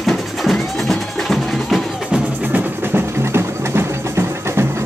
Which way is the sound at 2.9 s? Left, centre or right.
Right.